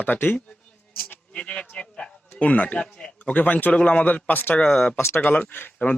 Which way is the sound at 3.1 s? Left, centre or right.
Left.